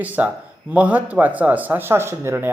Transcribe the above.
महत्त्वाचा असा शासन निर्णय.